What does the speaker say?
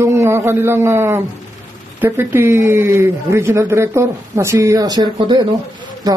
Yung kanilang Deputy Regional Director na si Sir Code, no?